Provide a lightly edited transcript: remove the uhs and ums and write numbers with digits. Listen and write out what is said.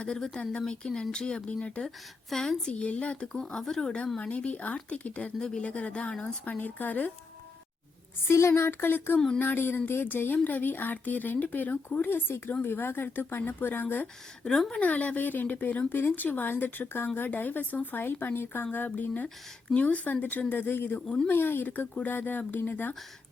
ஆதரவு தந்தமைக்கு நன்றி அப்படின்னுட்டு ஃபேன்ஸ் எல்லாத்துக்கும் அவரோட மனைவி ஆர்த்தி கிட்ட இருந்து விலகிறதா அனௌன்ஸ் பண்ணியிருக்காரு. சில நாட்களுக்கு முன்னாடி இருந்தே ஜெயம் ரவி ஆர்த்தி ரெண்டு பேரும் கூடிய சீக்கிரம் விவாகரத்து பண்ண போறாங்க. ரொம்ப நாளாவே ரெண்டு பேரும் பிரிஞ்சு வாழ்ந்துட்டு இருக்காங்க, டைவர்ஸும் ஃபைல் பண்ணியிருக்காங்க அப்படின்னு நியூஸ் வந்துட்டு இருந்தது. இது உண்மையா இருக்கக்கூடாது அப்படின்னு தான்.